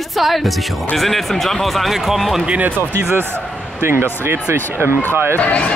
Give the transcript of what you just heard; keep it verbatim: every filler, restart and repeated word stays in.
Versicherung. Wir sind jetzt im Jump House angekommen und gehen jetzt auf dieses Ding. Das dreht sich im Kreis.